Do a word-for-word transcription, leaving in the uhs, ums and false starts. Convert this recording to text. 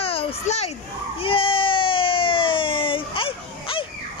Slide! Yay! Ay! Ay!